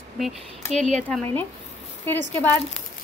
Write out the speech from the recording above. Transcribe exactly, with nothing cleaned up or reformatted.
में ये लिया था मैंने। फिर उसके बाद।